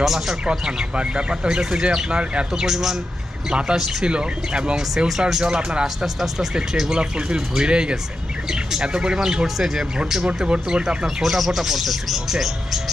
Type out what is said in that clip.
জল আসার কথা না, বাট ব্যাপারটা হইতেছে যে আপনার এত পরিমাণ বাতাস ছিল এবং সেউসার জল আপনার আস্তে আস্তে আস্তে আস্তে ট্রেগুলো ফুলফিল ভইরেই গেছে। এত পরিমাণ ভরছে যে ভরতে ভরতে ভরতে ভরতে আপনার ফোঁটা ফোঁটা পড়তেছিল। ওকে,